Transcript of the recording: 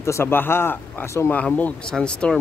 Ito sa baha, aso mahamog, sandstorm.